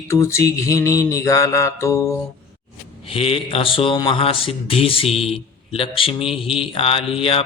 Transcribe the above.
तुची घेणी निघाला तो. हे असो महासिद्धीसी लक्ष्मी ही आलिया.